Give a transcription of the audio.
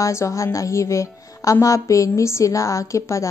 Johan ahi ve. Amah pen misi lah a kipat